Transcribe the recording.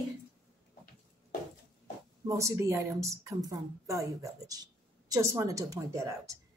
Most of the items come from Value Village. Just wanted to point that out.